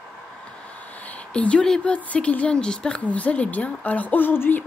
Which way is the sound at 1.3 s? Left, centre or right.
Centre.